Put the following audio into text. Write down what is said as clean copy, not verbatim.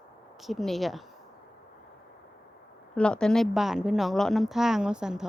คลิปนี้ก็เลาะแต่ในบ้านพี่น้องเลาะนำทางว่าซั่นเถาะ